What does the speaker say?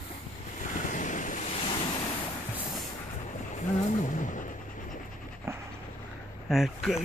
No, no, no. Ecco.